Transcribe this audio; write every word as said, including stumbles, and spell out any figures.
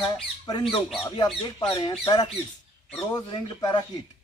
है परिंदों का। अभी आप देख पा रहे हैं पैराकीट्स, रोज रिंग्ड पैराकीट।